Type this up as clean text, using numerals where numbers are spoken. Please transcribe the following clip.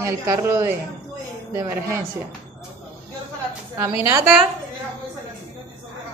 En el carro de emergencia. Aminata.